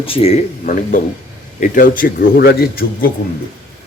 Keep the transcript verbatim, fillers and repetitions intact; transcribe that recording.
হচ্ছে মানিকবাবু, এটা হচ্ছে গ্রহরাজের যজ্ঞকুণ্ড।